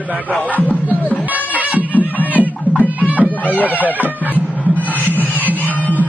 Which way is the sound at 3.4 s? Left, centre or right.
Left.